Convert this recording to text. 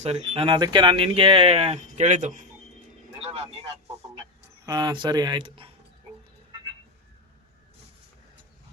ಸರಿ, ನಾನು ಅದಕ್ಕೆ ನಿನಗೆ ಕೇಳಿದ್ದು. ಇಲ್ಲ, ನೀನ್ ಹಾಕ್ಕೊ ಸುಮ್ನೆ. ಹಾಂ, ಸರಿ, ಆಯಿತು.